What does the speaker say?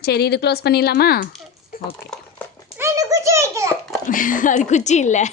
சரி, இது க்ளோஸ் பண்ணிடலாமா? ஓகே. அது குச்சி இல்லை.